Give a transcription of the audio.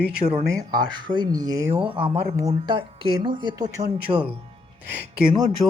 শ্রীচরণে আশ্রয় নিয়েও আমার মনটা কেন এত চঞ্চল? কেন?